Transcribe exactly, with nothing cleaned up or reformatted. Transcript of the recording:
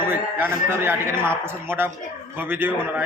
होईल. त्यानंतर या ठिकाणी महाप्रसाद मोठा भव्यदिव्य होणार आहे.